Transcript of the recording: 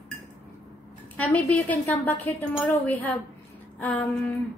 Maybe you can come back here tomorrow. We have